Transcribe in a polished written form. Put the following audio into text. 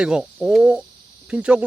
이거. 오, 핀 쪽으로.